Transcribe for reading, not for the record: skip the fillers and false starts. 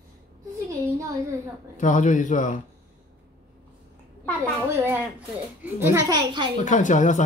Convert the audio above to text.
这是给0到1岁的小朋友。对啊，他就1岁啊。爸爸，我以为他2岁，因为他看起来像3。